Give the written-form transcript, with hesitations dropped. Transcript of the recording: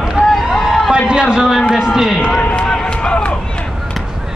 Поддерживаем гостей.